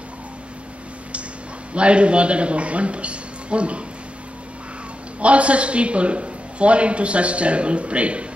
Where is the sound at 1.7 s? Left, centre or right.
Right.